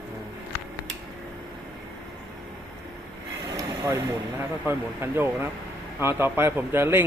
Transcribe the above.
ค่อยหมุนนะครับค่อยๆหมุนคันโยกนะครับต่อไปผมจะเร่ง